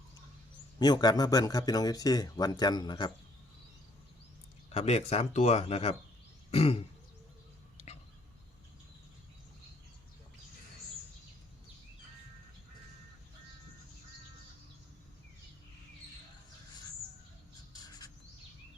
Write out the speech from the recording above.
มีโอกาสมาเบิ้ลครับพี่น้อง FC วันจันทร์นะครับ ครับเลข3ตัวนะครับ